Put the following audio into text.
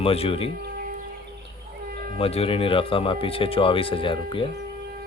મજૂરીની રકમ આપી છે 24,000 રૂપિયા.